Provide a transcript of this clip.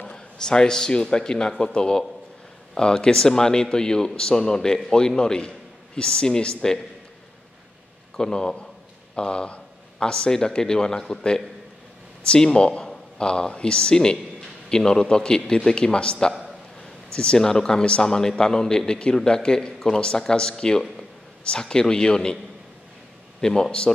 最終的なことをゲセマニという園でお祈り必死にして、この汗だけではなくて血も必死に祈る時出てきました。父なる神様に頼んで、できるだけこの杯を避けるように。でもそ